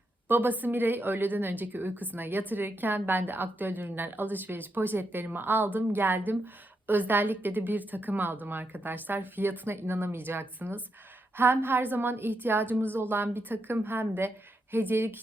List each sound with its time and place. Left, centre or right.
0.3 s a woman's voice: right